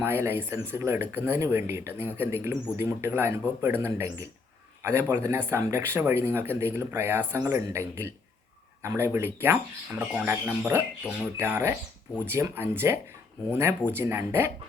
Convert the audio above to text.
ലൈസൻസുകൾ എടുക്കുന്നതിന് വേണ്ടിയിട്ട് നിങ്ങൾക്ക് എന്തെങ്കിലും ബുദ്ധിമുട്ടുകൾ അനുഭവപ്പെടുന്നുണ്ടെങ്കിൽ, അതേപോലെ തന്നെ സംരക്ഷ വഴി നിങ്ങൾക്ക് എന്തെങ്കിലും പ്രയാസങ്ങളുണ്ടെങ്കിൽ നമ്മളെ വിളിക്കാം. നമ്മുടെ കോൺടാക്ട് നമ്പർ 9605302.